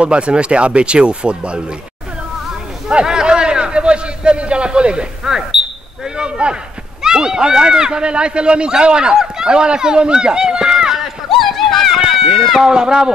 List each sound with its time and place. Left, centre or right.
0.0 s speech: right
2.9 s a sound: right
5.2 s speech: centre
6.1 s speech: right
11.2 s run: centre
12.6 s speech: centre